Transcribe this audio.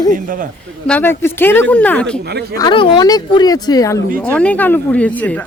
দাদা এক পিস খেয়ে দেখুন না, আরো অনেক পুড়িয়েছে আলু, অনেক আলু পুড়িয়েছে।